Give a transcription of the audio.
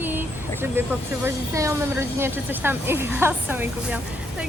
Żeby poprzywozić znajomym, rodzinie czy coś tam i ja sobie kupiłam.